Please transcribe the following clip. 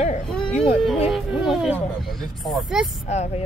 We went this way. This park. Oh, okay.